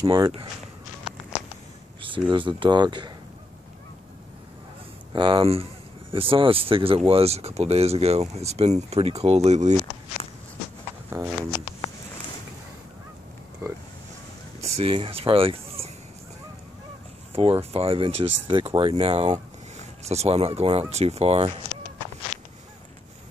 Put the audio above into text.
Smart. See, there's the dock. It's not as thick as it was a couple days ago. It's been pretty cold lately. But let's see, it's probably like 4 or 5 inches thick right now. So that's why I'm not going out too far.